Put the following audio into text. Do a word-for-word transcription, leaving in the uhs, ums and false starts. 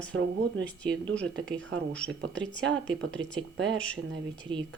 Срок годності дуже такий хороший, по тридцятий, по тридцять перший навіть рік.